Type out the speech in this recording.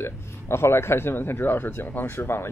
然后后来看新闻才知道是警方释放了。